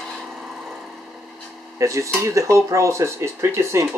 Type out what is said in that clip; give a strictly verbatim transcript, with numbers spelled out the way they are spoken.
As you see, the whole process is pretty simple.